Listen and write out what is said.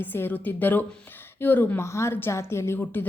ಸೇರುತ್ತಿದ್ದರು. ಇವರು ಮಹಾರ್ ಜಾತಿಯಲ್ಲಿ ಹುಟ್ಟಿದರು.